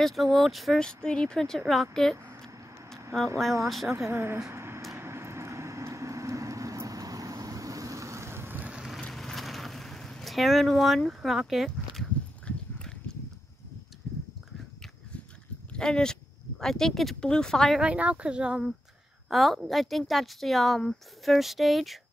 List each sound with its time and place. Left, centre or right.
0.0 s speech: centre
0.7 s speech: centre
3.6 s speech: centre
3.9 s speech: right
4.4 s vehicle: right
8.5 s boat: centre
9.1 s vehicle: centre
12.4 s clip-clop: centre
15.7 s speech: centre
17.7 s speech: centre
19.2 s speech: centre